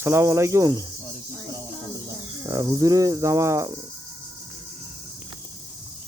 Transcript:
সালাম আলাইকুম। হুজুরে জামা।